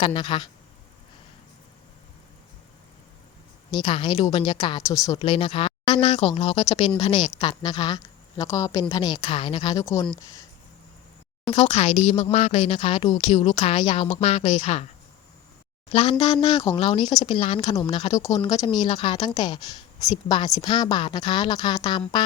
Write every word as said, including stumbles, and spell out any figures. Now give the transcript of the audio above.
กันนะคะ นี่ค่ะให้ดูบรรยากาศสดๆเลยนะคะ ด้านหน้าของเราก็จะเป็นแผนกตัดนะคะ แล้วก็เป็นแผนกขายนะคะ ทุกคน เขาขายดีมากๆเลยนะคะ ดูคิวลูกค้ายาวมากๆเลยค่ะ ร้านด้านหน้าของเรานี่ก็จะเป็นร้านขนมนะคะ ทุกคนก็จะมีราคาตั้งแต่ สิบ บาท สิบห้า บาทนะคะ ราคาตามป้าย